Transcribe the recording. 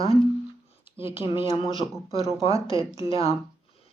Якими я можу оперувати для.